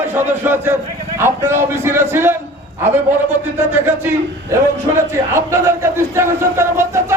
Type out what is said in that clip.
সদস্য আছেন, আপনারাও মিছিলে ছিলেন, আমি পরবর্তীতে দেখেছি এবং শুনেছি। আপনাদেরকে দৃষ্টি আকর্ষণ করে বলতে চাই।